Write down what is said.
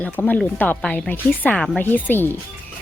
เราก็มาลุ้นต่อไปใบที่ 3 ใบที่ 4